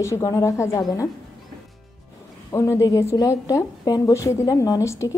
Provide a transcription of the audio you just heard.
বেশি ঘন রাখা যাবে না। অন্যদিকে চুলায় একটা প্যান বসিয়ে দিলাম ননস্টিকে।